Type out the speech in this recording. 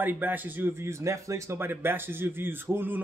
Nobody bashes you if you use Netflix. Nobody bashes you if you use Hulu.